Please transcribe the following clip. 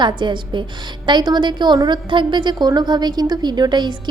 কাজে আসবে। তাই তোমাদেরকে অনুরোধ থাকবে যে কোনোভাবে কিন্তু ভিডিওটা স্কিপ